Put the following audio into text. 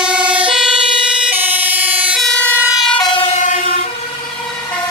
(no speech)